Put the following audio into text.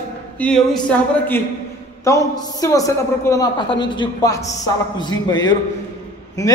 E eu encerro por aqui. Então, se você está procurando um apartamento de quarto, sala, cozinha e banheiro,